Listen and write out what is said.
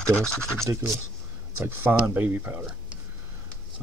Dust, it's ridiculous. It's like fine baby powder.